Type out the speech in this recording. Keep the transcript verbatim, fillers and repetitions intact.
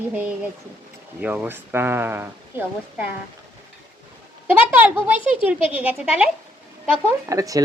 হয়ে গেছি। কি অবস্থা, কি অবস্থা! তোমার তো অল্প বয়সেই চুল পেকে গেছে তাহলে তখন। আরে ছেলে।